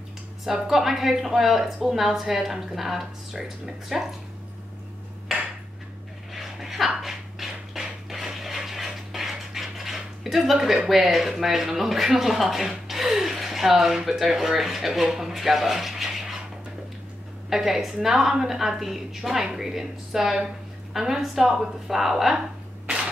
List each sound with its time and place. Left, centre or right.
0.5 s a woman's voice: centre
6.3 s dog: centre
7.0 s a sound: centre
10.9 s a woman's voice: centre
17.5 s a woman's voice: centre